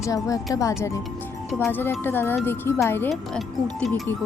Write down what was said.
যাব একটা বাজারে। তো বাজারে একটা দাদা দেখি বাইরে এক কুর্তি বিক্রি।